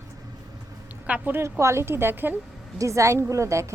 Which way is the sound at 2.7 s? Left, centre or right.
Right.